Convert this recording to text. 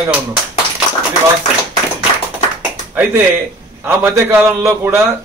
ఉన్నాం. ఇది వాస్తవం. అయితే ఆ మధ్య కాలంలో కూడా